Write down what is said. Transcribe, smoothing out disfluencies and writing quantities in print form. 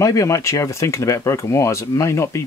Maybe I'm actually overthinking about broken wires. It may not be